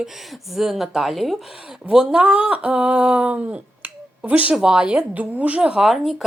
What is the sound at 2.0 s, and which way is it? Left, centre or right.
Speech, right.